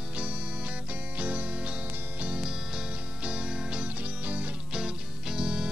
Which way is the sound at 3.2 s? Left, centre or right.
Right.